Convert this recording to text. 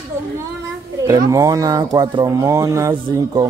Dos monas, tres monas, cuatro monas, cinco.